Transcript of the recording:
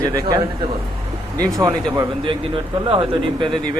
যে দেখেন, ডিম সহ নিতে পারবেন, দু একদিন ওয়েট করলে হয়তো ডিম পেতে দিবে।